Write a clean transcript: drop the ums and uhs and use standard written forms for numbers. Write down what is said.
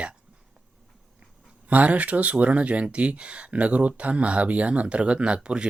महाराष्ट्र सुवर्ण जयंती नगरोत्थान महाअभियान अंतर्गत नागपूर.